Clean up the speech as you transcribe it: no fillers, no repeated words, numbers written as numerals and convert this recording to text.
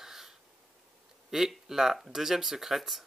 Et la deuxième secrète.